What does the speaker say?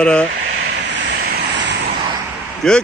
Gök.